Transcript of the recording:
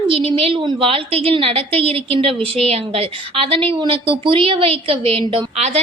இனிமேல் உன் வாழ்க்கையில் நடக்க இருக்கின்ற விஷயங்கள். அதனை உனக்கு புரிய வைக்க வேண்டும்.